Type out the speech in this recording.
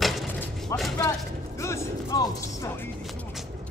Watch your back. Good. Oh, snap. Easy.